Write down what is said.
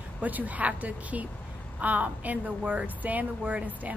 But you have to keep in the word, stay in the word and stand.